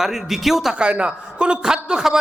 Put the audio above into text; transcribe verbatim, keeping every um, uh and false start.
নারীর দিকেও তাকায় না, কোনো খাদ্য খাবার।